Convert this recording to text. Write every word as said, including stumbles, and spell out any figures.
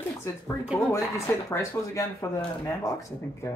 It's, it's pretty cool. What did you say the price was again for the man box? I think. Uh...